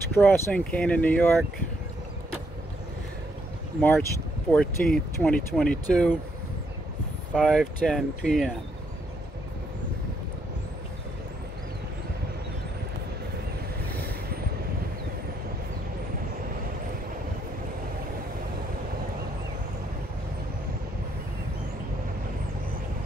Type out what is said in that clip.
Crossing, Canaan, New York, March 14th, 2022, 5:10 p.m.